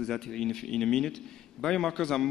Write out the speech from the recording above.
That in a minute. Biomarkers are